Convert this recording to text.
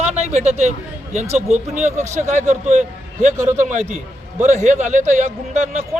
का नाही भेटत आहे? यांचं गोपनीय कक्ष काय करतोय हे खरं तर माहिती. बरं, हे झाले तर या गुंडांना कोण?